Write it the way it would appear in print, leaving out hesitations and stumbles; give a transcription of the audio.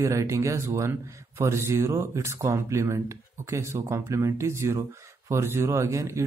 Writing as 1. For 0 its complement. Okay, so complement is 0. For 0 again.